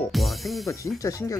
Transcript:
와, 생긴 거 진짜 신기하게.